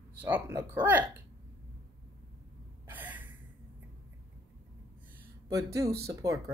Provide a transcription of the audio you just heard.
Something to crack. But do support.